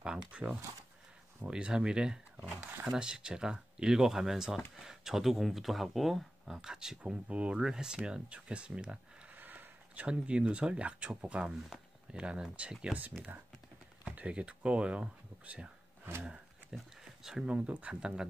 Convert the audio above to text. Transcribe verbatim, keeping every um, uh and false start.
많고요. 뭐 이, 삼 일에 어, 하나씩 제가 읽어가면서 저도 공부도 하고 어, 같이 공부를 했으면 좋겠습니다. 천기누설 약초보감이라는 책이었습니다. 되게 두꺼워요. 이거 보세요. 아, 근데 설명도 간단간단.